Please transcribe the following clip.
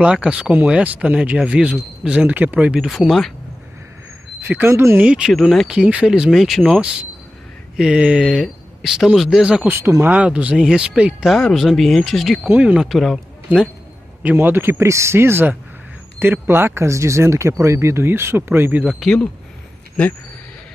Placas como esta, né, de aviso dizendo que é proibido fumar, ficando nítido, né, que infelizmente nós estamos desacostumados em respeitar os ambientes de cunho natural, né? De modo que precisa ter placas dizendo que é proibido isso, proibido aquilo, né?